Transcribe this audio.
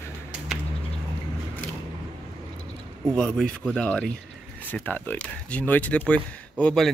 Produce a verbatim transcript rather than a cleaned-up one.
O bagulho ficou da hora, hein? Você tá doido. De noite depois. Ô, Balena.